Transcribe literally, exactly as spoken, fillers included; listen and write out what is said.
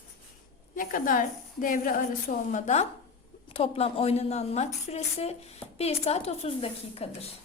Ne kadar devre arası olmadan toplam oynanan maç süresi bir saat otuz dakikadır.